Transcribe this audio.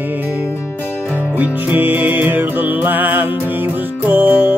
We cheer the land he was going.